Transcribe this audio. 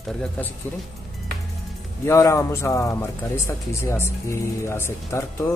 De acá si quieren. Y ahora vamos a marcar esta que dice aceptar todo.